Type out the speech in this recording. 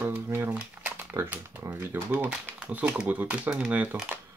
Размером. Также видео было. Но ссылка будет в описании на эту.